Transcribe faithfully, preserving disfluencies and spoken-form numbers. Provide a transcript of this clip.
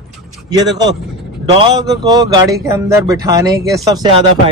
ये देखो, डॉग को गाड़ी के अंदर बिठाने के सबसे ज्यादा फायदे।